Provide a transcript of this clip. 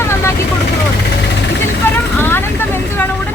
നന്നാക്കി കൊടുക്കണമെന്ന്. ഇതിൽ പരം ആനന്ദം എന്ത് വേണം? ഉടനെ.